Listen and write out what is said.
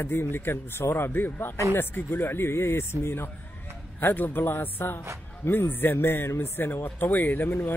القديم اللي كانت مشهورة به، باقي الناس كيقولوا عليه يا ياسمينه. هاد البلاصة من زمان، من سنوات طويلة، من.